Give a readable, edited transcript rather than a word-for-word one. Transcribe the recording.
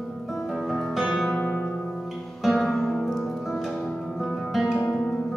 (no speech)